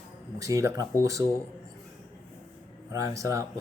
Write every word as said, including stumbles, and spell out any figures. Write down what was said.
Busilak na puso. Maraming salamat po.